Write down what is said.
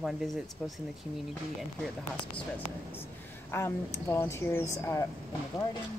One visits both in the community and here at the hospice residence. Volunteers in the garden.